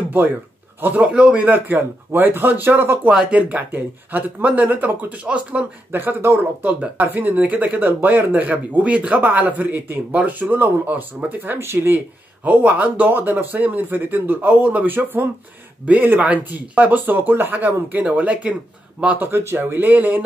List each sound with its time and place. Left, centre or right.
0.7 s speech: right
3.1 s speech: centre
5.9 s speech: right
12.4 s speech: right
19.1 s speech: right